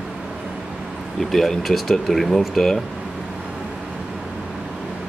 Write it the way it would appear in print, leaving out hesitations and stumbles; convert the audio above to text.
If they are interested to remove the